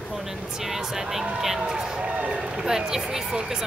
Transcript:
Opponent serious, I think. But if we focus on